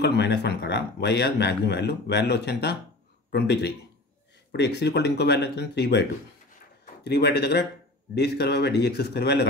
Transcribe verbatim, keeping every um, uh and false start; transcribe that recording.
Minus one కాడ y as maximum value value వచ్చి ఎంత twenty three. ఇప్పుడు X equal ఇంకో వాల్యూ వచ్చింది three by two. Three by two దగ్గర d square y by dx square value.